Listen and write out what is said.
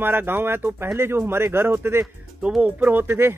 हमारा गांव है, तो पहले जो हमारे घर होते थे तो वो ऊपर होते थे।